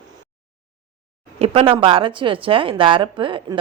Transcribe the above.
இப்போ நம்ம அரைச்சி வச்ச இந்த அரைப்பு இந்த